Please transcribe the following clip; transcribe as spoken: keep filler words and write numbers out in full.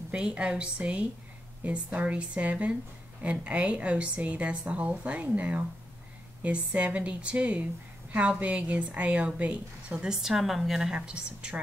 B O C is thirty-seven, and A O C, that's the whole thing now, is seventy-two. How big is A O B? So this time I'm gonna have to subtract.